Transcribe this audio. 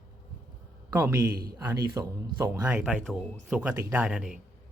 ก็มีอานิสงส์ส่งให้ไปสู่สุคติได้นั่นเอง